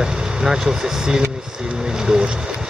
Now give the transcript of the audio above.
Начался сильный-сильный дождь.